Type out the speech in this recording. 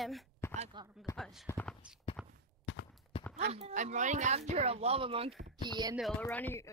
I got him, guys. I'm running after a lava monkey, and they're running.